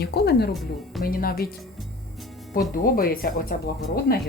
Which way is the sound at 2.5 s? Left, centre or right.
Left.